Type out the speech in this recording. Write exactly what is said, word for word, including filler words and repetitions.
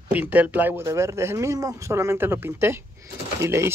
Pinté el plywood de verde, es el mismo, solamente lo pinté y le hice.